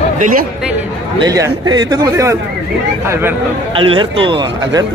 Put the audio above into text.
¿Delia? Delia. Delia. ¿Y tú cómo te llamas? Alberto. Alberto. Alberto.